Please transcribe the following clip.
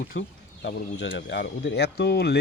উঠুক, তারপর বোঝা যাবে। আর ওদের এত।